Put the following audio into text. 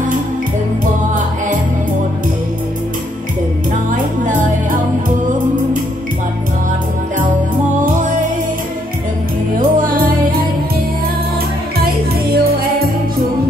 Đừng bỏ em một mình, đừng nói lời ông bướm mật ngọt đầu môi. Đừng yêu ai anh nhé, hãy dìu em chung.